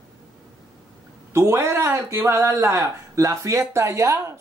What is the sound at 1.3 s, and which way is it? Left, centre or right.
Speech, right.